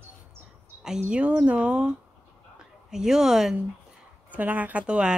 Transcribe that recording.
Ayun, oh. Ayun. So, nakakatuwa.